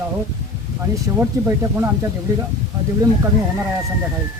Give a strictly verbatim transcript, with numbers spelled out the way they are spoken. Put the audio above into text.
आहोत आणि शेवटची बैठक म्हणून आमच्या देवडी देवडी मुक्कामी होणार आहे आज संध्याकाळी.